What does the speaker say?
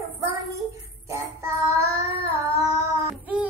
Bonnie the.